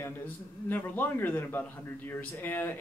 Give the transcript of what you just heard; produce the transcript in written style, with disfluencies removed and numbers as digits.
Is never longer than about 100 years, and